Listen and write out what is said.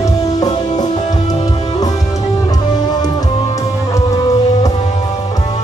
(no speech)